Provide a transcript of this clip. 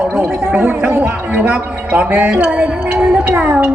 ลูกดูจังหวะอยู่ครับ ตอนนี้ กลัวอะไรทั้งนั้นหรือเปล่า